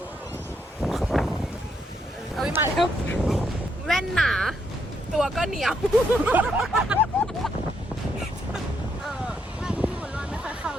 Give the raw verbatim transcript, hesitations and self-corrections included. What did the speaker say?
เอาไว้มาแล้ว แว่นหนา ตัวก็เหนียว เออแว่นพี่บุญรอดไม่ค่อยเข้า